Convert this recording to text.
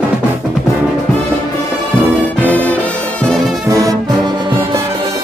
(no speech)